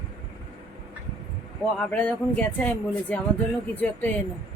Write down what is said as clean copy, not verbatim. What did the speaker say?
ও হাবড়া যখন গেছে আমি বলেছি আমার জন্য কিছু একটা এনো।